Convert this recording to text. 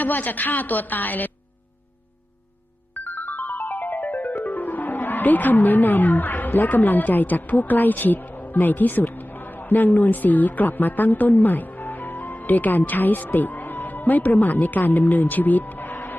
ว่าจะฆ่าตัวตายเลย ด้วยคำแนะนำและกำลังใจจากผู้ใกล้ชิดในที่สุด นางนวลศรีกลับมาตั้งต้นใหม่ โดยการใช้สติไม่ประมาทในการดำเนินชีวิต